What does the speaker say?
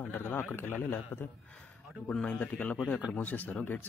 అంటారు కదా, అక్కడికి వెళ్ళాలి. లేకపోతే ఇప్పుడు 9:30కి వెళ్ళకపోతే అక్కడ మూసేస్తారు గేట్స్.